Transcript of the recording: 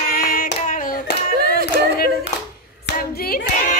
कालो कालो लीलड़ दी सब्जी।